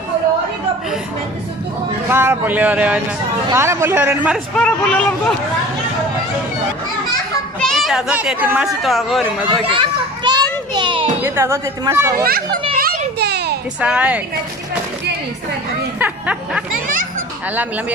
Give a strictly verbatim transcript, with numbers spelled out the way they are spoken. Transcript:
Πάρα πολύ ωραίο είναι. Πάρα πολύ ωραίο είναι. Μ' αρέσει πάρα πολύ όλο αυτό. Κοίτα εδώ τι ετοιμάζει το αγόρι μου εδώ. Έχω πέντε. Κοίτα εδώ τι ετοιμάζει το αγόρι μου. Έχω πέντε. Της ΑΕΚ. Αλλά μιλάμε.